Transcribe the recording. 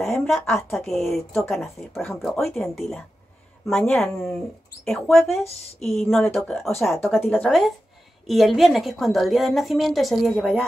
Las hembras hasta que toca nacer. Por ejemplo, hoy tienen tila. Mañana es jueves y no le toca, o sea, toca tila otra vez. Y el viernes, que es cuando el día del nacimiento, ese día llevará.